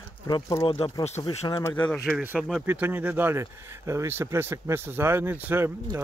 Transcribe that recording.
Propalo da prosto više nema gde da živi. Sad moje pitanje ide dalje. Vi ste predsednik mesne zajednice,